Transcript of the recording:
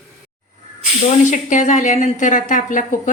2 शिट्ट्या झाल्यानंतर आता आपला कुकर.